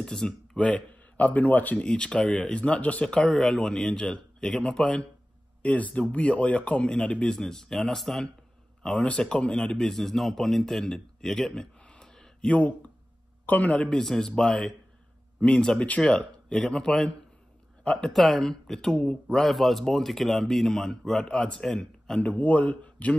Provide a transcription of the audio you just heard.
Citizen where I've been watching each career. It's not just your career alone, Angel. You get my point? It's the way how you come into the business. You understand? And when I say come into the business, no pun intended. You get me? You come into the business by means of betrayal. You get my point? At the time, the two rivals, Bounty Killer and Beenie Man, were at odds end. And the whole Jamaica